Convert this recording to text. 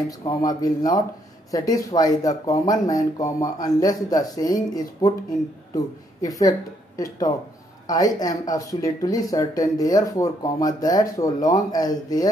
Comma, will not satisfy the common man, comma, unless the saying is put into effect. Stop. I am absolutely certain, therefore, comma, that so long as there